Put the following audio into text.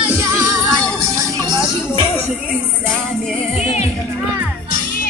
Отчего же ты замер?